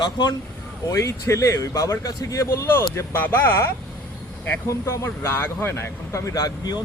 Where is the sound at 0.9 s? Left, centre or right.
Left.